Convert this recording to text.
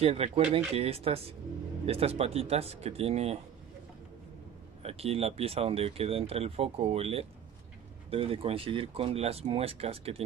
Recuerden que estas patitas que tiene aquí la pieza donde queda entre el foco o el LED debe de coincidir con las muescas que tiene.